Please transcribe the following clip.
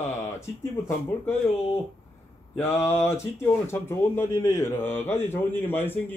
쥐띠부터 한번 볼까요? 야, 쥐띠 오늘 참 좋은 날이네요. 여러 가지 좋은 일이 많이 생기고.